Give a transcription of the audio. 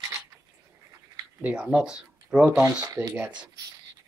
They are not protons, they get